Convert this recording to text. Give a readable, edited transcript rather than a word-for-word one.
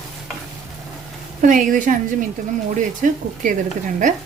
അപ്പോൾ ഏകദേശം 5 മിനിറ്റ് ഒന്ന് മൂടി വെച്ച് കുക്ക് ചെയ്തെടുത്തിട്ടുണ്ട്.